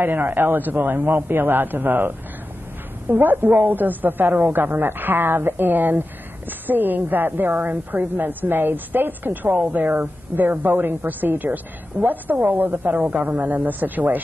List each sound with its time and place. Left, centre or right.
0.0 s a woman's voice: right